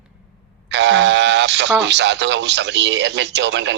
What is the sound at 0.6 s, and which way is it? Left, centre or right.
Speech, right.